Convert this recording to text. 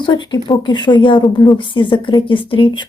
Носочки поки що я роблю всі закриті стрічкою.